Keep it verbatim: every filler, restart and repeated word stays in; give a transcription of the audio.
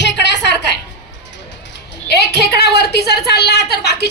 खेकड्यासारखा आहे. एक खेकडा वरती जर चालला तर बाकी.